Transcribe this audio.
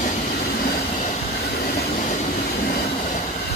(no speech)